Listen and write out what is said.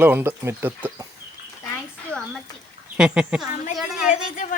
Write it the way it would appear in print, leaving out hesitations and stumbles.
ഉണ്ട് മുറ്റത്ത്. Thanks to അമ്മച്ചി. അമ്മച്ചിയുടെ.